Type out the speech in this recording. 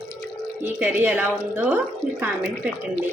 ఈ కర్రీ ఎలా ఉందో మీరు కామెంట్ పెట్టండి.